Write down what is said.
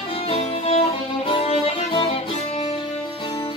(no speech)